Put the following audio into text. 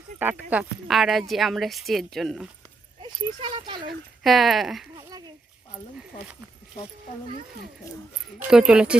টাটকা। আর আজ আমরা এসেছি এর জন্য। হ্যাঁ, তো চলেছে।